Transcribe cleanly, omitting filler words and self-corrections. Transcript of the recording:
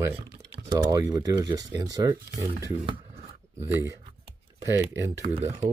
Way. So all you would do is just insert into the peg into the hole.